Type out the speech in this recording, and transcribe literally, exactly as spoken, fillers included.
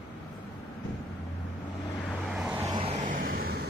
(no speech)